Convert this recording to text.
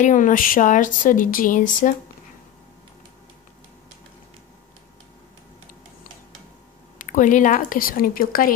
Uno shorts di jeans, quelli là che sono i più carini.